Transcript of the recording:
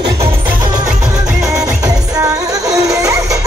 (no speech)